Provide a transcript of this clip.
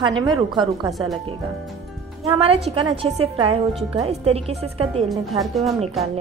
खाने में रूखा रूखा सा लगेगा। यहाँ हमारा चिकन अच्छे से फ्राई हो चुका है। इस तरीके से इसका तेल निथारते हुए हम निकाल लेंगे।